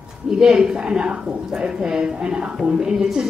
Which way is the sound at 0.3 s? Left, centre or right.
Centre.